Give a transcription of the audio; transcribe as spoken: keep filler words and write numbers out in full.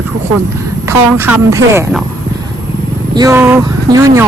ทุกคนทองคำแท้เนาะ อยู่อยู่ย.